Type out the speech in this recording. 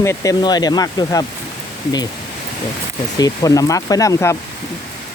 เม็ดเต็มหน่วยเดี๋ยวมักอยู่ครับ นี่ เดี๋ยวจะสีดพ่นน้ำมักไปน้ำครับ